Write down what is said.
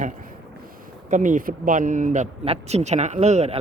ก็มีฟุตบอลแบบนัดชิงชนะเลิศ